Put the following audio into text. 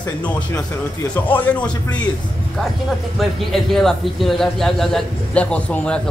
Seh no, she nuh seh nothing to yuh. So how yuh know she please? 'Cause she nuh tek, but if she never please, you know, that's like how some of